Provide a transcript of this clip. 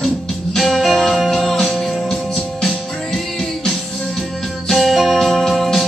Load up on guns, bring your friends.